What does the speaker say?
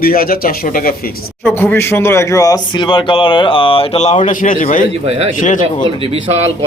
2400 টাকা ফিক্স। খুবই সুন্দর একজোড়া সিলভার কালারের, এটা লাহোরি না সিরাজি ভাই? সিরাজি ভাই, হ্যাঁ, সিরাজি কবুতর। কোয়ালিটি বিশাল।